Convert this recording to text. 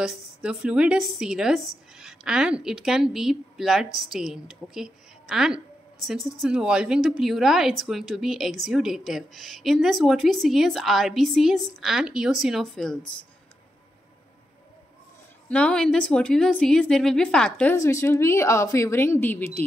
The fluid is serous and it can be blood stained. Okay, and since it's involving the pleura, it's going to be exudative. In this, what we see is RBCs and eosinophils. Now in this, what we will see is there will be factors which will be favoring DVT.